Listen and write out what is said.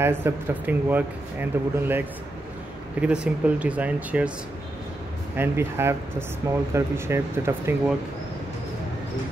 Has the tufting work and the wooden legs. Look at the simple design chairs, and we have the small curvy shape, the tufting work.